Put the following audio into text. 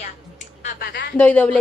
Doy doble